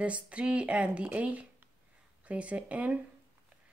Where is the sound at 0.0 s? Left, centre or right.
Centre.